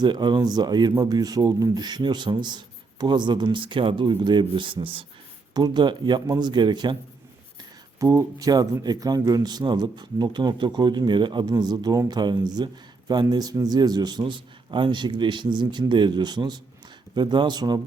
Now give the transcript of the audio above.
Aranızda ayırma büyüsü olduğunu düşünüyorsanız bu hazırladığımız kağıdı uygulayabilirsiniz. Burada yapmanız gereken bu kağıdın ekran görüntüsünü alıp nokta nokta koyduğum yere adınızı, doğum tarihinizi ve anne isminizi yazıyorsunuz. Aynı şekilde eşinizinkini de yazıyorsunuz. Ve daha sonra